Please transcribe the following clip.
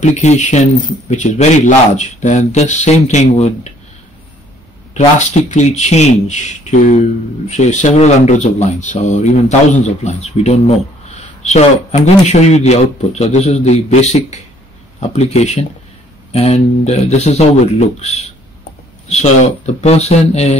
Application which is very large, then this same thing would drastically change to say several hundreds of lines or even thousands of lines. We don't know. So I'm going to show you the output. So this is the basic application, and this is how it looks. So the person